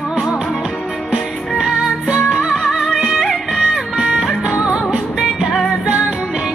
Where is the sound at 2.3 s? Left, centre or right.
Centre.